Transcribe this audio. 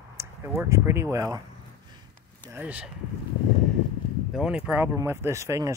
It works pretty well. It does. The only problem with this thing is